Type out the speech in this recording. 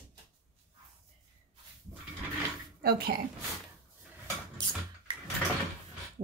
Okay.